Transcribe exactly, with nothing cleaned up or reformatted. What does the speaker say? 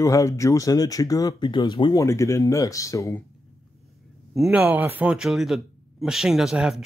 Have juice in it, Chica? Because we want to get in next, so... No, unfortunately, the machine doesn't have